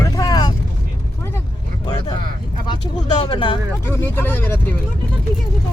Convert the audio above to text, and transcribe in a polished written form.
থাক, পরে থাক, কিছু খুলতে হবে না। কেউ নিয়ে চলে যাবে রাত্রিবেলা।